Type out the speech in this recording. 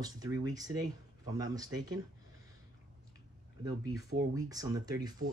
To 3 weeks today, if I'm not mistaken. There'll be 4 weeks on the 34th.